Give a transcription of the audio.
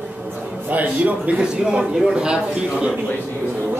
Right, you don't, because you don't have heat here.